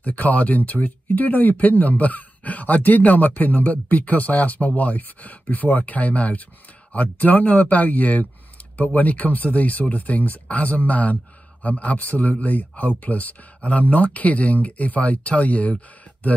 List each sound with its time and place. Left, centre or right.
0.0 s speech: left